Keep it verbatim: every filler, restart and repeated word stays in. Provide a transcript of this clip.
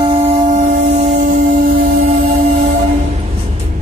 (no speech)